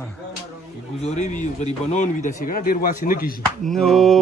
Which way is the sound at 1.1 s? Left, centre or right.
Left.